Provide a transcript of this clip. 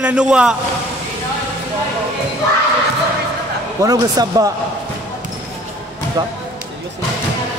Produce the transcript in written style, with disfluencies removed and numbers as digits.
Nanuwa. Wano saba.